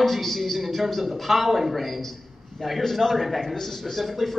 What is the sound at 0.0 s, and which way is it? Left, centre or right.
A man's voice, centre.